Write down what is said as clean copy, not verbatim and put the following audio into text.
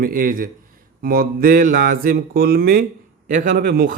এই যে মদ্দে লাজিম কলমি, এখানে হবে।